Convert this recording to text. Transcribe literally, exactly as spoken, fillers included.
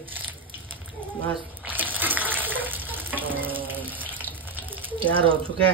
मस्त और तैयार हो चुके हैं।